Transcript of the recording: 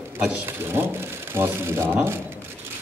봐주십시오. 고맙습니다.